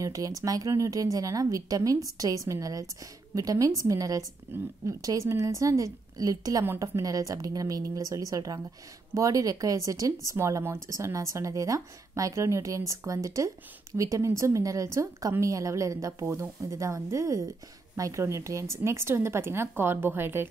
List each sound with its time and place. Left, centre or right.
0.0 s a woman's voice: right
4.5 s a woman's voice: right
4.8 s a woman's voice: right